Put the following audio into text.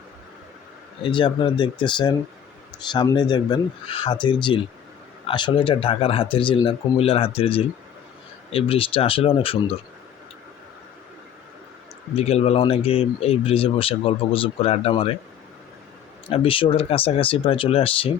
এই যে আপনারা দেখতেছেন, সামনেই দেখবেন হাতির ঝিল। আসলে এটা ঢাকার হাতির ঝিল না, কুমিল্লার হাতির ঝিল। এই ব্রিজটা আসলে অনেক সুন্দর। বিকেলবেলা অনেকে এই ব্রিজে বসে গল্প গুজব করে আড্ডা মারে। আর বিশ্ব রোডের কাছাকাছি প্রায় চলে আসছি।